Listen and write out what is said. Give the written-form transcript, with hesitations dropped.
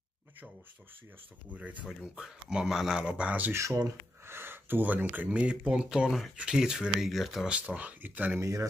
Na csaósztok, sziasztok, újra itt vagyunk mamánál a bázison. Túl vagyunk egy mélyponton, és hétfőre ígértem ezt a itteni méret.